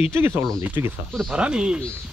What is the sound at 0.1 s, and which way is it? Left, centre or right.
Speech, right.